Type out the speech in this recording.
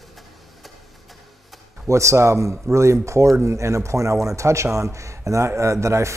What's really important and a point I want to touch on, and that I